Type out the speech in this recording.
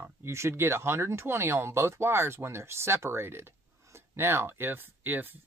You should get 120 on both wires when they're separated. Now, if